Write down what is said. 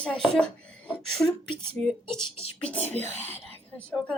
Şu şurup bitmiyor. İç iç bitmiyor yani arkadaşlar. O kadar.